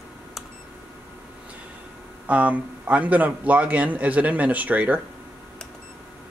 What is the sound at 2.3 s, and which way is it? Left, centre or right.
Speech, centre.